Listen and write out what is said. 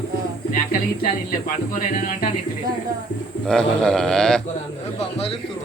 మీ అక్కలకి ఇట్లా ఇల్లే పండుకోరైనా అంటే అది ఇంటలేదు. ఆహాహా.